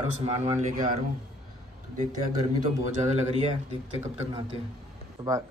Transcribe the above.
सामान वामान लेके आ रहा हूँ, तो देखते हैं। गर्मी तो बहुत ज़्यादा लग रही है, देखते हैं कब तक नहाते हैं। तो।